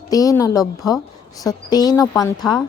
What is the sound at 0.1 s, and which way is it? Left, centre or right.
A woman's voice, centre.